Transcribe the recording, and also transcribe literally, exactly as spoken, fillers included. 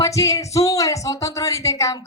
પછી શું એ સ્વતંત્ર રીતે કામ.